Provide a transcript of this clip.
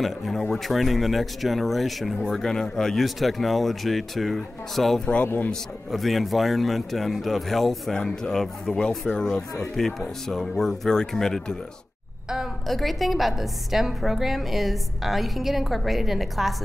You know, we're training the next generation who are going to use technology to solve problems of the environment and of health and of the welfare of people. So we're very committed to this. A great thing about the STEM program is you can get incorporated into classes.